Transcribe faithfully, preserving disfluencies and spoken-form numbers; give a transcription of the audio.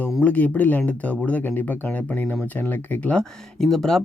உங்களுக்கு எப்படி லேண்டு தேவைப்படுதோ கண்டிப்பாக கனெக்ட் பண்ணி நம்ம சேனலில் கேட்கலாம். இந்த ப்ராப்பர்ட்டி.